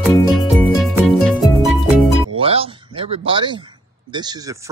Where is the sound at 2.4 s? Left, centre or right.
Centre.